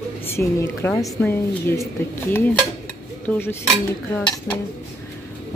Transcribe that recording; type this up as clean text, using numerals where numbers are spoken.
Синие, красные. Есть такие тоже синие, красные.